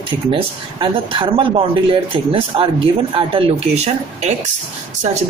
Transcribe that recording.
Thickness and the thermal boundary layer thickness are given at a location X such.